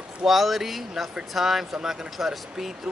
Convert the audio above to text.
Quality, not for time, so I'm not going to try to speed through.